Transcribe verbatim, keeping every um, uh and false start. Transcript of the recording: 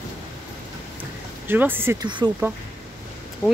Je vais voir si c'est tout feu ou pas.